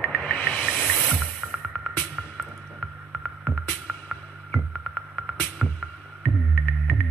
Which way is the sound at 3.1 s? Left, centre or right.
Centre.